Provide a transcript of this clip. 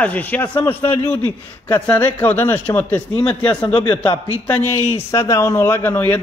Kažeš, ja samo šta ljudi, kad sam rekao danas ćemo te snimati, ja sam dobio ta pitanja i sada ono lagano jedno.